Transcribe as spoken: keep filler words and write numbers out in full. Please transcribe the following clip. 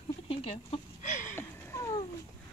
Here you go.